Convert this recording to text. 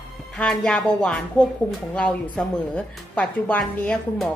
ทานยาเบาหวานควบคุมของเราอยู่เสมอ ปัจจุบันนี้คุณหมอ